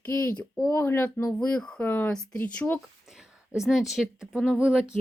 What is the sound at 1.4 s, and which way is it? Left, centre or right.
Speech, centre.